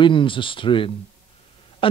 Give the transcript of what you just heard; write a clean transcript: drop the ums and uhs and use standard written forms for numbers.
Winds a-strewn.